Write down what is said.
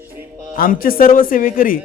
आमचे सर्व सेवेकरी.